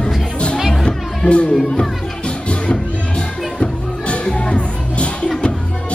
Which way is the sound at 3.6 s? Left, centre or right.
Left.